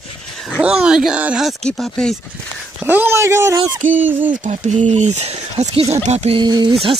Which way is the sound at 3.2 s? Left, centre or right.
Right.